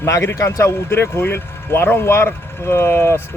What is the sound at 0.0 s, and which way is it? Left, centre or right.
Speech, left.